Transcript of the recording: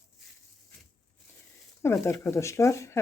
Evet arkadaşlar.